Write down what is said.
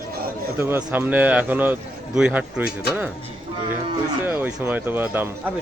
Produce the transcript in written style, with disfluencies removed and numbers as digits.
অথবা সামনে এখনো দুই হাট রয়েছে, তাই না? দুই হাট রয়েছে, ওই সময় তো বা দাম।